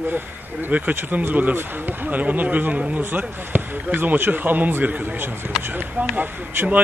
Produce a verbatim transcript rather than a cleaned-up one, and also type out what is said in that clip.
Ve kaçırdığımız goller, hani onları göz önünde bulundurursak biz o maçı almamız gerekiyordu geçen haftaki maçı. Şimdi